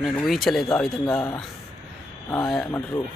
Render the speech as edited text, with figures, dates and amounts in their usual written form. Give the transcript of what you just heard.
నేను ఊహించలేదు ఆ విధంగా ఏమంటారు.